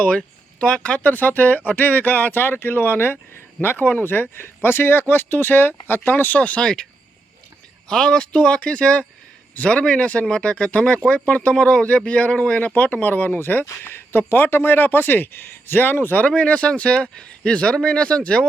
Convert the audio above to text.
હોય તો આ ખાતર સાથે 2.5 વીઘા આ 4 કિલો આને નાખવાનું છે. પછી એક વસ્તુ છે આ 360. આ વસ્તુ આખી છે જર્મિનેશન માટે, કે તમે કોઈ પણ તમારો જે બિયારણ હોય એને પટ મારવાનું છે. તો પટ માર્યા પછી જે આનું જર્મિનેશન છે, એ જર્મિનેશન જેવો.